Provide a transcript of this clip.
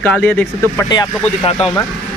निकाल दिया, देख सकते हो पट्टे आप लोग को दिखाता हूँ मैं।